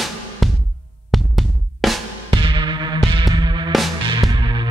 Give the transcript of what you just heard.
(no speech)